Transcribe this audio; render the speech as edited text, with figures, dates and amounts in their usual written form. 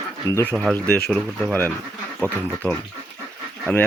200 হাঁস দিয়ে শুরু করতে পারেন প্রথম প্রথম। আমি।